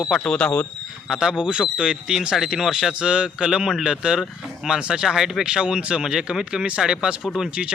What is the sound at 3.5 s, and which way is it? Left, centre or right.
Speech, centre.